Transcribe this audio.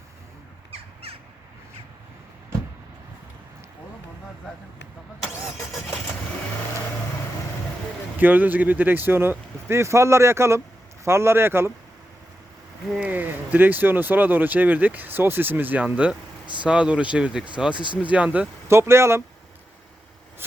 Oğlum onlar zaten Gördüğünüz gibi direksiyonu bir farları yakalım. Farları yakalım. Direksiyonu sola doğru çevirdik. Sol sisimiz yandı. Sağa doğru çevirdik. Sağ sisimiz yandı. Toplayalım.